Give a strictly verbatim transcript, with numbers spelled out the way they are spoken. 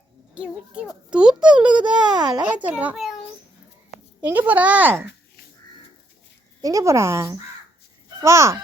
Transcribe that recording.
தூத்து விழுகுதா? அழகா சொல்கிறான். எங்கே போகிற? எங்கே போகிற? வா.